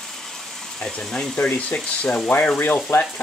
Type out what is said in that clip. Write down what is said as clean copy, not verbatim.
That's a 936 wire reel flat.